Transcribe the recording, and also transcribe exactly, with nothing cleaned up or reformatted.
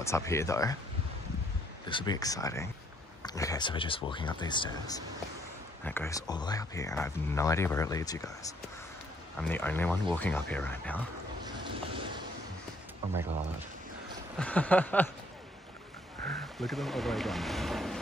What's up here though? This will be exciting. Okay, so we're just walking up these stairs and it goes all the way up here and I have no idea where it leads, you guys. I'm the only one walking up here right now. Oh my god. Look at them all the way down there.